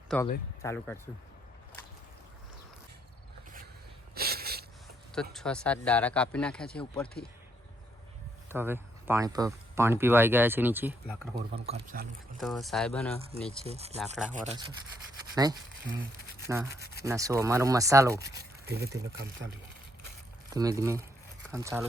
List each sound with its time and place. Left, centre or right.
0.1 s speech: centre
4.1 s a sound: right
5.3 s speech: centre
8.4 s speech: centre
11.5 s speech: centre
12.4 s speech: centre
13.7 s speech: centre
16.5 s speech: centre
18.6 s speech: right
20.5 s speech: centre